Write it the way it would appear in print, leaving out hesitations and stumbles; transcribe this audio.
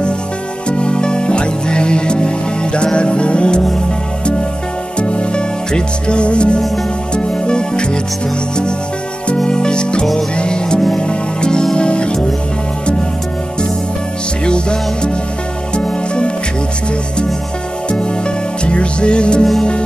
Why did I roam? Tradeston, oh Tradeston is calling me home. Sailed out from Tradeston, tears in.